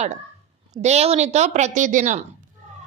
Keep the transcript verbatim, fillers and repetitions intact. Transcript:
దేవునితో ప్రతిదినం.